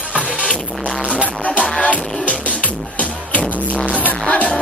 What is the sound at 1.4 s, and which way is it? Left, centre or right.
Music, left.